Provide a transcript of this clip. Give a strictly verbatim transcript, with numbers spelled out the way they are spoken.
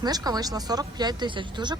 Знижка вийшла сорок п'ять тисяч. Дуже.